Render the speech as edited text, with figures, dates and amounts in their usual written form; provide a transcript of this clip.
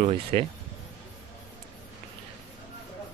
হয়েছে।